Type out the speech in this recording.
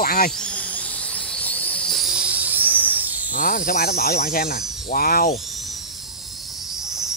Bạn ơi. Đó, mình sẽ bay tốc độ cho bạn xem nè. Wow.